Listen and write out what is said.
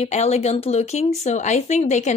elegant looking, so I think they can